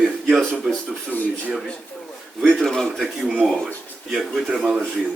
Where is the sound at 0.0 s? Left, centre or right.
Centre.